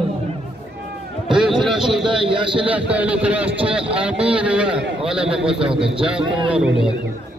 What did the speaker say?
Bu uchrashuvda yashil yaxtali kurashchi Amirova g'alaba qozondi. Jang Qo'rg'on viloyati.